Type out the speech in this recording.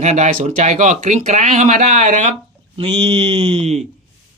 ท่านใดสนใจก็กริ้งกลางเข้ามาได้นะครับ นี่